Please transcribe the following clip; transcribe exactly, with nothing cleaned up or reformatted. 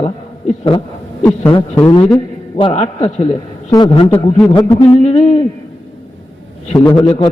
ইস শালা, ইস শালা, ছেলে নেই রে, ওর আটটা ছেলে, শালা ধানটা গুটিয়ে ঘর ঢুকে নিলে রে। ছেলে হলে কত।